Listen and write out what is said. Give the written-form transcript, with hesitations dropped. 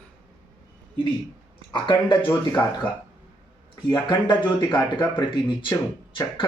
ఇది అఖండ జ్యోతి కాటుక. ఈ అఖండ జ్యోతి కాటుక ప్రతి నిత్యము చక్కగా.